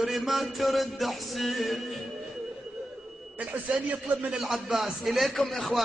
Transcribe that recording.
ما ترد حسين. الحسين يطلب من العباس، إليكم إخوان.